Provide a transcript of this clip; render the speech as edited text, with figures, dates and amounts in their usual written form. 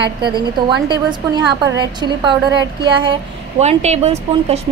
Add कर देंगे। तो 1 टेबलस्पून यहाँ पर red chilli powder add किया है, 1 टेबलस्पून।